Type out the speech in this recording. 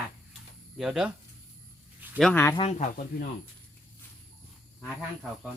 เดี๋ยวเด้อ เดี๋ยวหาทางเข้าก่อนพี่น้อง หาทางเข้าก่อน